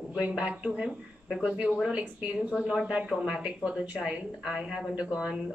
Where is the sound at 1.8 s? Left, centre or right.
Centre.